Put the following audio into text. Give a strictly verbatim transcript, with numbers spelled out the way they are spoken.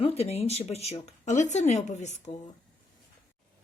На інший бочок, але це не обов'язково.